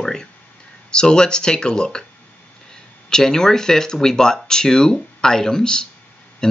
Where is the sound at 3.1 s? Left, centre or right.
Centre.